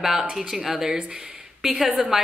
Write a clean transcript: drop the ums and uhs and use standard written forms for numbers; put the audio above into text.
About teaching others because of my